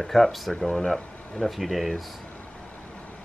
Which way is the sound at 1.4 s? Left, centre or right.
Centre.